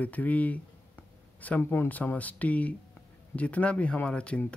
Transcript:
पृथ्वी, संपूर्ण समष्टि, जितना भी हमारा चिंतन।